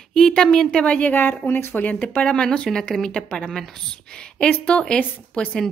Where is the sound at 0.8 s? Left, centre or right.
Left.